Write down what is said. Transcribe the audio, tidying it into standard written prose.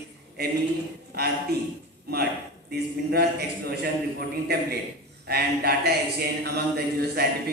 MERT, MUD, this mineral exploration reporting template, and data exchange among the geoscientific.